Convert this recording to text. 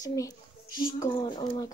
Me. She's gone. Oh my.